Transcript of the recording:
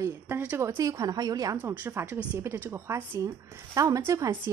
但是这一款的话有两种织法，这个鞋背的这个花型。然后我们这款鞋。